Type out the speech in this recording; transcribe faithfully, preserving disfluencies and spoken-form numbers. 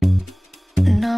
No.